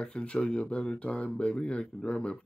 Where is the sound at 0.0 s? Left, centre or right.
Left.